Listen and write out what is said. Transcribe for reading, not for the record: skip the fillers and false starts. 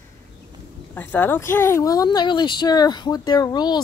I thought, okay, well, I'm not really sure what their rules